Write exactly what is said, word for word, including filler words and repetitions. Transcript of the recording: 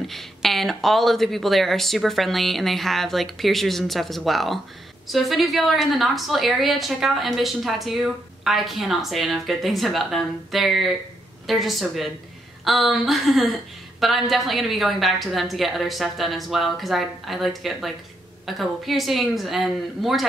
And all of the people there are super friendly, and they have like piercers and stuff as well. So if any of y'all are in the Knoxville area, check out Ambition Tattoo. I cannot say enough good things about them. They're, they're just so good. Um, but I'm definitely gonna be going back to them to get other stuff done as well, because I, I like to get like a couple piercings and more tattoos.